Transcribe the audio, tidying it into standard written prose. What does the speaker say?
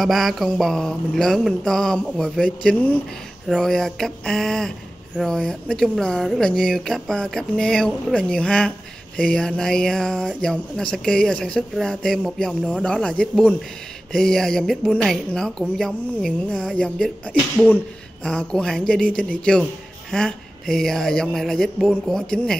Ba con bò, mình lớn mình to, rồi V9, rồi cấp A, rồi nói chung là rất là nhiều cấp neo, rất là nhiều ha. Thì nay dòng Nasaki sản xuất ra thêm một dòng nữa, đó là Z-Bull. Thì dòng Z-Bull này nó cũng giống những dòng X-Bull của hãng JD trên thị trường ha. Thì dòng này là Z-Bull của chính hãng.